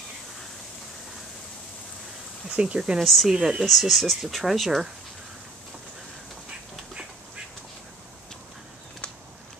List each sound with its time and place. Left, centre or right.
2.5 s speech: right
3.0 s speech: centre
3.3 s speech: centre
3.6 s speech: centre
6.9 s duck: right